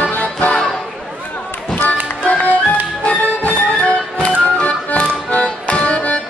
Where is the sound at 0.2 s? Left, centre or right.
Left.